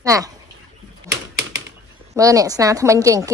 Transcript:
ណាមើលនេះស្នាមថ្មិញគេ។